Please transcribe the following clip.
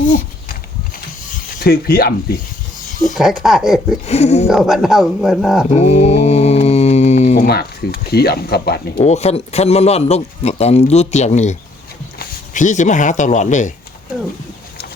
ถืกผีอำติ คล้ายๆ ก็มันเอามันนะ พ่อมากถืกผีอำครับบัดนี้ โอ้ คันมานอนลงอันอยู่เตียงนี่ ผีสิมาหาตลอดเลย